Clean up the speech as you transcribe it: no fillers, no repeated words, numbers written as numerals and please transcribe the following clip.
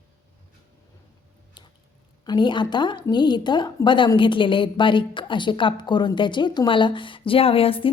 आणि आता मी इथं बदाम घेतलेले आहेत बारीक असे काप करून त्याचे, तुम्हाला जे हवे असतील.